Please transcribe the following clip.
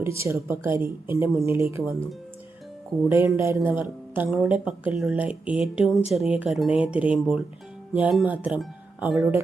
ഒരു ചെറുപ്പക്കാരി എന്റെ മുന്നിലേക്ക് വന്നു. കൂടെയുണ്ടായിരുന്നവർ തങ്ങളുടെ പക്കലുള്ള ഏറ്റവും ചെറിയ കരുണയെ തിരയുമ്പോൾ ഞാൻ മാത്രം അവളുടെ.